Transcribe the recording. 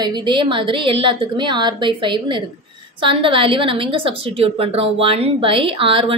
இதே மாதிரி எல்லாத்துக்குமே ஆர் பை ஃபைவ்னு இருக்குது. ஸோ அந்த வேல்யூவை நம்ம எங்கே சப்ஸ்டிடியூட் பண்ணுறோம்? One by R one.